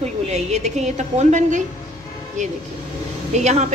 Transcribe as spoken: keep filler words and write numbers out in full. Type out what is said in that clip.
यूँ ले आइए। ये देखें, ये तकोन बन गई। ये देखिए, ये यहाँ पे।